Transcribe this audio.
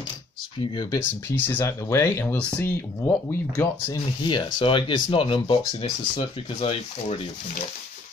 Spiuto bits and pieces out the way, and we'll see what we've got in here. So it's not an unboxing this as such because I've already opened it.